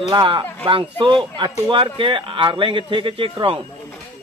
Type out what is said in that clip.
Labangso atovar ke arleng kethe kechekrong.